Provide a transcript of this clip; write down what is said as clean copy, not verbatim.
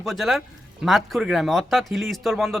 উপজেলার মাতখুর গ্রামে, অর্থাৎ হিলি স্থলবন্দর।